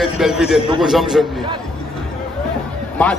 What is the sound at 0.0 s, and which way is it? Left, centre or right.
A man's voice, centre.